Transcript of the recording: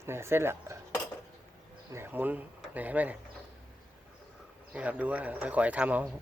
เนี่ยเสร็จละ เนี่ยหมุนเนี่ยเห็นไหมเนี่ย นี่ครับดูว่าค่อยๆทำเอา